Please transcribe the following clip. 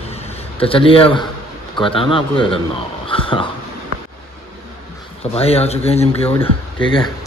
तो चलिए अब बताना आपको क्या करना। तो भाई आ चुके हैं जिम की ओर, ठीक है।